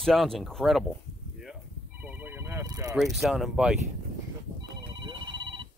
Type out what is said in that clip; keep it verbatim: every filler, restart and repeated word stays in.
Sounds incredible. Yeah, sounds like a NASCAR. Great sounding bike.